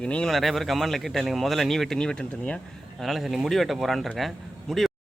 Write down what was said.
நீங்களும் நிறைய பேர் கமெண்ட்டில் கேட்டு இருந்தீங்க, முதல்ல நீ வெட்டு நீ வெட்டுன்னு இருந்தீங்க. அதனால் சரி, நீ முடி வெட்ட போகிறான்னு இருக்கேன். முடி.